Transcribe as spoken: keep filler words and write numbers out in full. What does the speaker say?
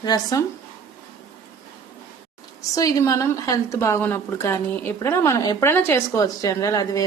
రసం. సో ఇది మనం హెల్త్ బాగున్నప్పుడు కానీ ఎప్పుడైనా మనం ఎప్పుడైనా చేసుకోవచ్చు జనరల్ అది.